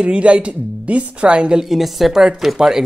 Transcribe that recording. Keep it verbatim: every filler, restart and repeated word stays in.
Rewrite this triangle in a separate paper.